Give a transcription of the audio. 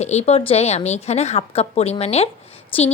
এই পর্যায়ে আমি এখানে হাফ কাপ পরিমাণের চিনি।